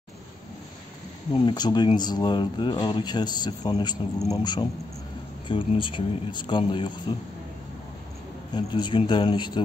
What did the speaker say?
Bu mikrolinzalardır. Ağrı kəsici falan heç nə vurmamışam. Gördüyünüz kimi heç qan da yoxdur. Yəni düzgün dərinlikdə.